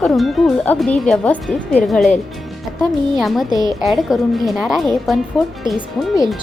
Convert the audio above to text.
करून गूळ अगदी व्यवस्थित विरघळेल. आता मी यामध्ये ॲड करून घेणार आहे 1/4 टीस्पून वेलची.